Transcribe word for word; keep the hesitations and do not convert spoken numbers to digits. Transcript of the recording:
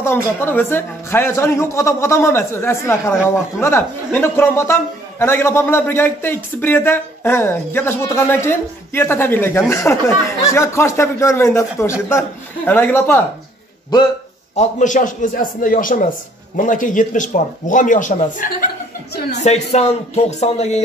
Odam zotlar o'zi hayajoni yo'q odam odam emas o'zi aslida qaragan vaqtimda da. Endi Quron otam Anagul opam bilan birgalikda ikkisi bir yerda gaplashib o'tirgandan keyin erta tabriklagan. Shu qosh tabriklarmayman deb turishdi. Anagul opa, bu oltmish yosh o'zi aslida yosh emas. Bundan keyin yetmish bor. Bu ham yosh emas. sakson, to'qson degan.